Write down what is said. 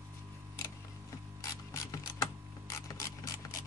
(no speech)